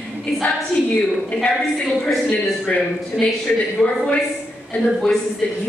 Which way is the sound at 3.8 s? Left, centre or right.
Centre.